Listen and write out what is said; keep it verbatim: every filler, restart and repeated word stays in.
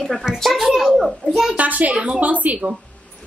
Pra partir. Tá cheio, gente. Tá cheio, eu não consigo.